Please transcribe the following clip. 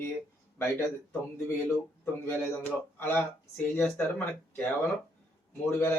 బయట 9,000, 9,500 అలా సేల్ చేస్తారు. మనకి కేవలం 3,000.